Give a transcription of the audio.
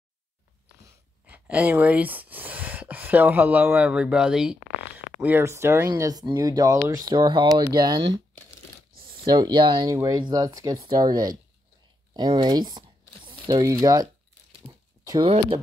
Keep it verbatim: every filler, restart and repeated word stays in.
Anyways, so hello everybody. We are starting this new dollar store haul again. So yeah, anyways, let's get started. Anyways, so you got two of the